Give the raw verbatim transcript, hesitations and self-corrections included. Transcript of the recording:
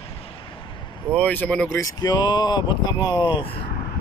Oy, sa Manog Rescue, abot na mo.